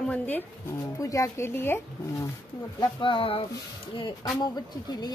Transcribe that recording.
मंदिर पूजा के लिए, मतलब ये अम्बुबाची के लिए।